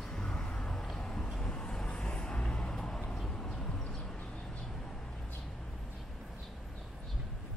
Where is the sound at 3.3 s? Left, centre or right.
Centre.